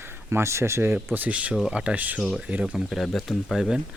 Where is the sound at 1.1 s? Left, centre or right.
Right.